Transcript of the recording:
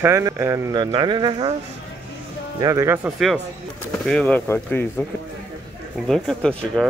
10 and 9.5. Yeah, they got some steals. See, look, like these. Look at this, you guys.